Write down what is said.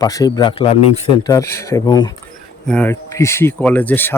পাশেই BRAC learning centre এবং কৃষি কলেজের।